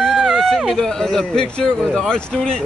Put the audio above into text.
You're the one that sent me the picture with the art student?